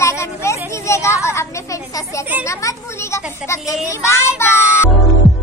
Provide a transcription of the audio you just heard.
Icon press कीजिएगा और अपने फ्रेंड्स के साथ शेयर करना मत भूलिएगा। तब तक के लिए बाय बाय।